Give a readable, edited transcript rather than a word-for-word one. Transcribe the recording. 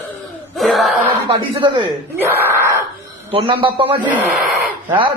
কে বাপ্পা মাঝি পাঠিয়েছে তোকে? তোর নাম বাপ্পা মাঝি? হ্যাঁ।